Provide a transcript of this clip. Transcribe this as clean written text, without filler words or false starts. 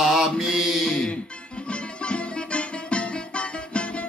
Mi.